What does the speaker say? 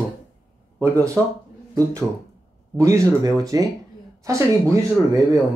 뭘 배웠어? 루트. 무리수를 배웠지? 사실 이 무리수를 왜 배웠냐?